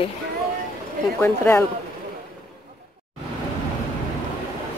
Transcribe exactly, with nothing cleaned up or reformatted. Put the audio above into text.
Encuentre algo.